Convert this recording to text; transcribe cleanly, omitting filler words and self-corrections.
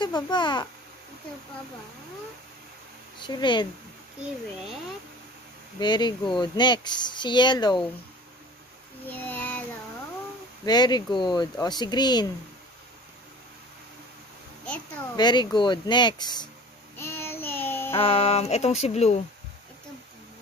Sa baba. Ito baba. Si red. Si red. Very good. Next, si yellow. Yellow. Very good. O, si green. Ito. Very good. Next. Ele. Itong si blue. Ito.